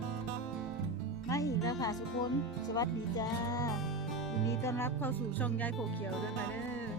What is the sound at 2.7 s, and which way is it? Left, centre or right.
Speech, centre.